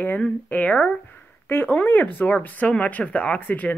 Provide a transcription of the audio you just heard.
in air, they only absorb so much of the oxygen.